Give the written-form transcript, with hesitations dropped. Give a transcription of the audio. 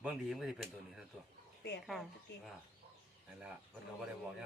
เบิ่งดีมันก็สิเป็นตัวนี้นั่นตัว เปียก ค่ะ นั่นล่ะเพิ่นก็บ่ได้บอกหยัง